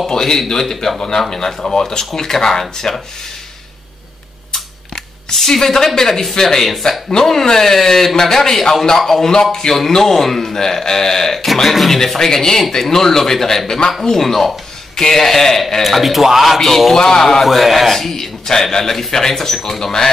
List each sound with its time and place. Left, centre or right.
0.1 s a man's voice: left
2.8 s a man's voice: left
4.5 s scissors: centre
5.9 s a man's voice: centre
11.7 s speech: centre
12.2 s a man's voice: centre
15.8 s speech: centre
16.4 s a man's voice: centre
17.5 s speech: centre
18.2 s a man's voice: centre
19.8 s a man's voice: centre